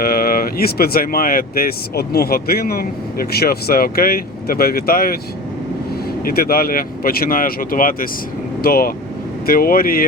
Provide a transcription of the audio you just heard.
Іспит займає десь одну годину. Якщо все окей, тебе вітають, і ти далі починаєш готуватись до теорії.